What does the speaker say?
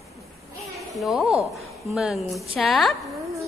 No, mengucap.